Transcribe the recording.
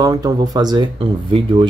Então vou fazer um vídeo hoje.